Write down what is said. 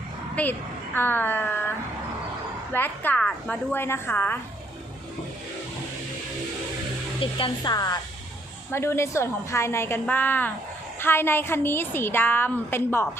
ติด แวตการ์ดมาด้วยนะคะ ติดกันศาสตร์ มาดูในส่วนของภายในกันบ้าง ภายในคันนี้สีดำเป็นเบาะ